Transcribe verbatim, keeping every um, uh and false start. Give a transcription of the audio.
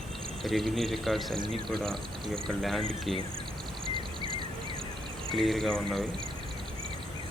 Revenue records అన్నీ కూడా ఈ యొక్క ల్యాండ్కి క్లియర్గా ఉన్నవి.